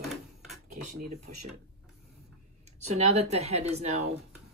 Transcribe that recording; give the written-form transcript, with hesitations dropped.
In case you need to push it. So now that the head is now